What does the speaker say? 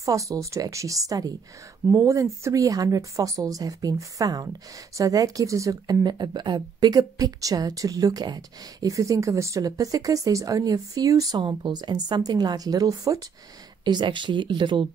Fossils to actually study. More than 300 fossils have been found. So that gives us a bigger picture to look at. If you think of Australopithecus, there's only a few samples, and something like Littlefoot is actually little.